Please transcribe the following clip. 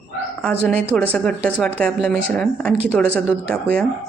अजूनही थोडंसं घट्टच वाटतं आहे आपलं मिश्रण, आणखी थोडंसं दूध टाकूया.